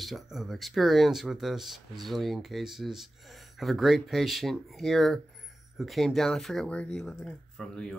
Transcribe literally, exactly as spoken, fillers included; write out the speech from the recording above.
Of experience with this, a zillion cases. Have a great patient here who came down. I forget, where do you live again? From New York.